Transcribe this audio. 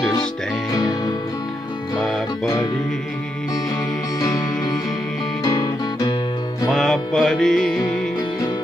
Understand, my buddy, my buddy.